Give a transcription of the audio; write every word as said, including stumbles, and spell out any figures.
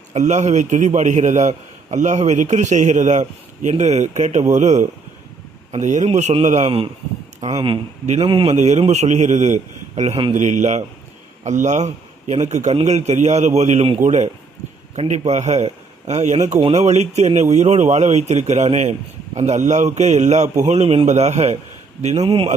அல்லாஹுவை துதிபாடுகிறதா, அல்லாஹுவை திக்ரு செய்கிறதா என்று கேட்டபோது அந்த எறும்பு சொன்னதாம், ஆம், தினமும் அந்த எறும்பு சொல்கிறது, அல்ஹம்துலில்லா, அல்லாஹ் எனக்கு கண்கள் தெரியாத போதிலும் கூட கண்டிப்பாக எனக்கு உணவளித்து என்னை உயிரோடு வாழ வைத்திருக்கிறானே, அந்த அல்லாஹ்வுக்கே எல்லா புகழும் என்பதாக தினமும்.